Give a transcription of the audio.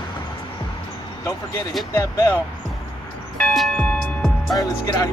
Don't forget to hit that bell. All right, let's get out here.